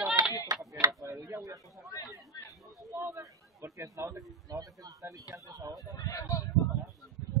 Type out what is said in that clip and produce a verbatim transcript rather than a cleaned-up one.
Ratito para que para ya voy a pasar yo. Porque la onda, la onda que se está liqueando esa onda, no está pararlo, ¿me entiendes?